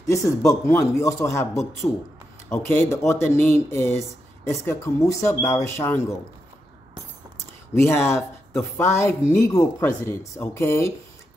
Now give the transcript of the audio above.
This is book one. We also have book two. Okay, the author name is Iska Kamusa Barashango. We have the five Negro presidents, okay?